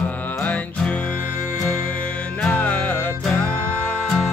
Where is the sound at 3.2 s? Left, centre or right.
Centre.